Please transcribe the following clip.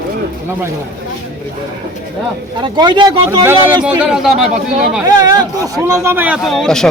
আরে কই দে কত তো সোনা জামাই এত। দর্শক।